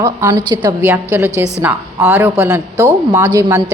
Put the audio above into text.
అనుచిత వ్యాఖ్యలు చేసిన ఆరోపణలతో మాజీ మంత్రి.